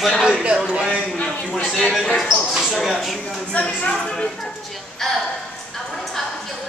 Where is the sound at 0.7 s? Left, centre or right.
Centre.